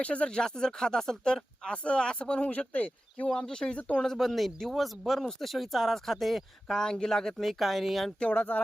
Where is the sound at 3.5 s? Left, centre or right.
Centre.